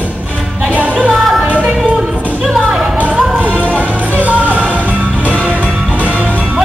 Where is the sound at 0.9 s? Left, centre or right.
Centre.